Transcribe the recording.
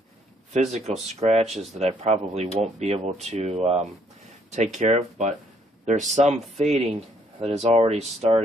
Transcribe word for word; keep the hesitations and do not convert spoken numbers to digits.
physical scratches that I probably won't be able to um, take care of, but there's some fading that has already started.